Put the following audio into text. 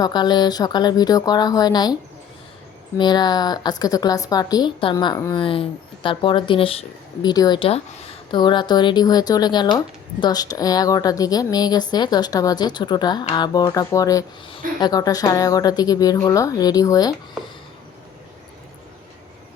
সকালের ভিডিও করা হয় নাই। মেয়েরা আজকে তো ক্লাস পার্টি, তার পরের দিনের ভিডিও এটা। তো ওরা তো রেডি হয়ে চলে গেল 10টা 11টার দিকে। মেয়ে গেছে 10টা বাজে ছোটোটা, আর বড়টা পরে 11টা 11:30টার দিকে বের হলো রেডি হয়ে।